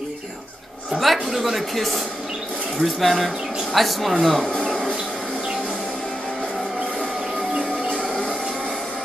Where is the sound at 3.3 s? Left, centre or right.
Centre.